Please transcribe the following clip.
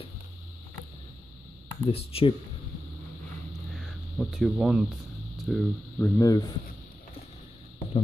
This chip, what you want to remove. Don't